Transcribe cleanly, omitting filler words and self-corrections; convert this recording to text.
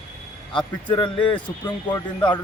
ಆ ಪಿಕ್ಚರಲ್ಲಿ supreme ಕೋರ್ಟಿಂದ order.